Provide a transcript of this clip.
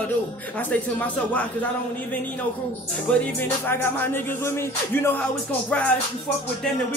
Do. I stay to myself, why? Cause I don't even need no crew. But even if I got my niggas with me, you know how it's gon' ride. If you fuck with them, then we